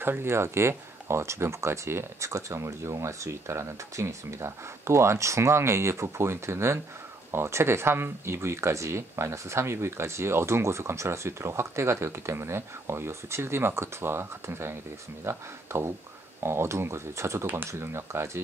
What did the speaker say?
편리하게 주변부까지 측거점을 이용할 수 있다는 특징이 있습니다. 또한 중앙 AF 포인트는 최대 3EV까지, 마이너스 3EV까지 어두운 곳을 검출할 수 있도록 확대가 되었기 때문에 EOS 7D Mark II와 같은 사양이 되겠습니다. 더욱 어두운 곳을 저조도 검출 능력까지.